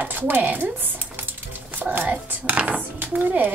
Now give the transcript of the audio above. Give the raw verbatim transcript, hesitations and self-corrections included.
Twins, but let's see who it